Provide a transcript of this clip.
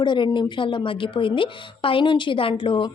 కూడా 2 నిమిషాల్లో మగ్గిపోయింది. పైనుంచి దాంట్లో.